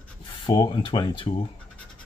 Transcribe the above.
4 and 22.